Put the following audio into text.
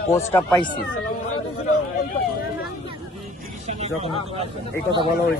পোস্টটা পাইছি। যখন এই কথা বলা হয়েছে।